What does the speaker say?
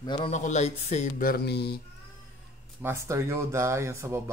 Meron ako lightsaber ni Master Yoda, yan sa baba.